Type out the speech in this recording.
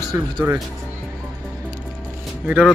ভিতরে এটারও।